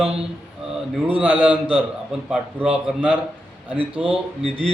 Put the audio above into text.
निवडून आल्यानंतर आपण पाठपुरावा करणार आणि तो निधी.